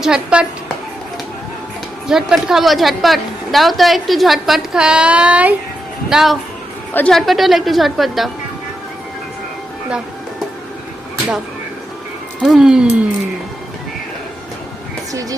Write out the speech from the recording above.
ঝটপট ঝটপট খাবো, ঝটপট দাও তো একটু, ঝটপট খাই দাও। ও ঝটপট হলে একটু ঝটপট দাও, দাও দাও। হুম। সুজি।